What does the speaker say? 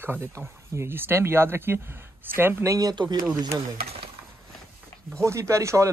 दिखा देता हूँ। ये स्टैम्प याद रखिए, स्टैम्प नहीं है तो फिर ओरिजिनल नहीं है। बहुत ही प्यारी शॉल है।